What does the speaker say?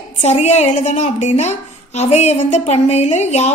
சரியா எழுதணும் அப்படின்னா அவையை வந்து பன்மையில.